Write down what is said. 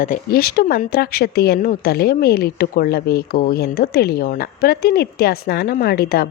ಎಷ್ಟು ಮಂತ್ರಾಕ್ಷತೆಯನ್ನು ತಲೆಯ ಮೇಲಿಟ್ಟುಕೊಳ್ಳಬೇಕು ಎಂದು ತಿಳಿಯೋಣ. ಪ್ರತಿನಿತ್ಯ ಸ್ನಾನ ಮಾಡಿದ.